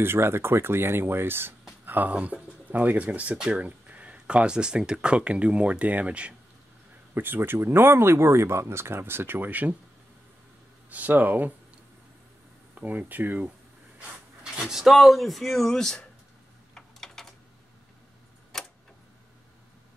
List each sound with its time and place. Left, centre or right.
0.0 s speech: right; by 6.3 s centre
7.2 s speech: right
10.9 s speech: right
12.7 s speech: right
14.4 s speech: centre
16.7 s typing: centre
18.5 s tick-tock: centre